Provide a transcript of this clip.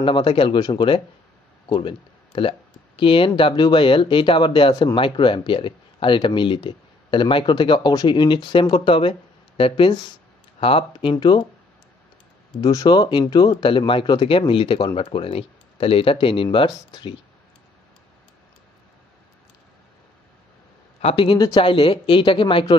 মাথায় ক্যালকুলেশন করে করবেন। তাহলে KN W by L, এইটা আবার দেওয়া আছে মাইক্রো অ্যাম্পিয়ারে আর এটা মিলিতে, তাহলে মাইক্রো থেকে অবশ্যই ইউনিট সেম করতে হবে। That means half into 200 into, তাহলে মাইক্রো থেকে মিলিতে কনভার্ট করে নিই, তাহলে এটা 10 ইনভার্স 3। আপনি কিন্তু চাইলে এইটাকে মাইক্রো